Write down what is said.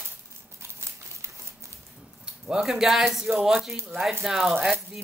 Welcome guys, you are watching live now, SB.